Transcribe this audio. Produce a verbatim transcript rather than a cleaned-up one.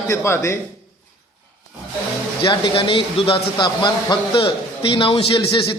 पाहते, ज्या ठिकाणी दुधाचं तापमान फक्त तीन अंश सेल्सिअस.